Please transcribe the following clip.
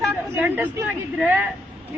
ಗಂಡಸ್ನಾಗಿದ್ರೆ.